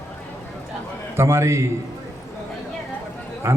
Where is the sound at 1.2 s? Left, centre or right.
Right.